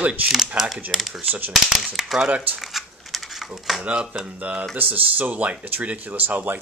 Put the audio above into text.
Really cheap packaging for such an expensive product. Open it up, and this is so light. It's ridiculous how light